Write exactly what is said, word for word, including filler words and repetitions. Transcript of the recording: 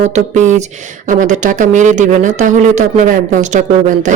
মতো পেজ আমাদের টাকা মেরে দিবে না, তাহলে তো আপনারা অ্যাডভান্সটা করবেন, তাই।